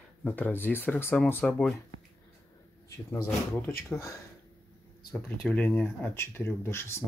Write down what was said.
На транзисторах, само собой. Значит, на закруточках. Сопротивление от 4 до 16.